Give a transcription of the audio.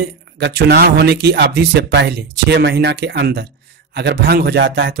अगर चुनाव होने की अवधि से पहले 6 महीना के अंदर अगर भंग हो जाता है तो।